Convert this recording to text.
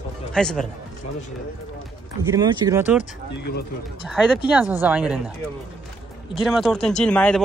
Qaysi birini? Mana shu. 23, 24. 24. Haydab kelgansizmi siz Angrendan? 24-yil mayda.